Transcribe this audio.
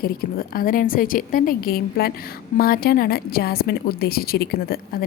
അതിനനുസരിച്ച് തന്റെ game plan മാറ്റാനാണ് ജാസ്മിൻ ഉദ്ദേശിച്ചിരിക്കുന്നത്.